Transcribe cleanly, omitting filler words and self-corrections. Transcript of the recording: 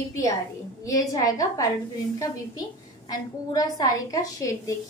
BP आ रही है, ये जाएगा पैरेट ग्रीन का बीपी। एंड पूरा साड़ी का शेड देखिए।